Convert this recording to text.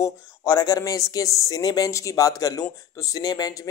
और अगर मैं इसके सिनेबेंच की बात कर लूँ तो सिनेबेंच में